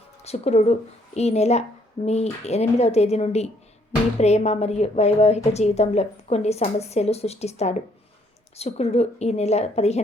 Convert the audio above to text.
శుక్రుడు ఈ నెల మీ 8వ తేదీ నుండి మీ ప్రేమ మరియు వైవాహిక జీవితంలో కొన్ని సమస్యలు సృష్టిస్తాడు. శుక్రుడు ఈ నెల 15.